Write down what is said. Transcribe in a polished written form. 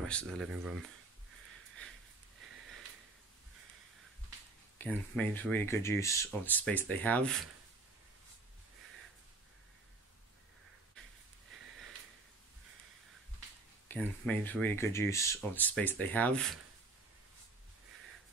The rest of the living room. Again, made really good use of the space they have. Again, made really good use of the space they have.